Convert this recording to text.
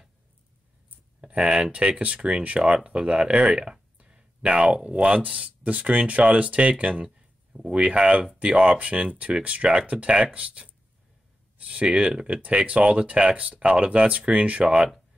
and take a screenshot of that area. Now, once the screenshot is taken, we have the option to extract the text. See, it takes all the text out of that screenshot.